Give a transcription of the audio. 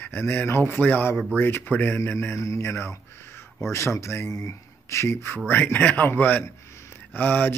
And then hopefully I'll have a bridge put in, and then, you know, or something cheap for right now. But